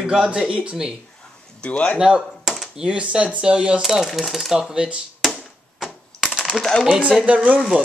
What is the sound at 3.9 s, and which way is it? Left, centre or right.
Speech, centre.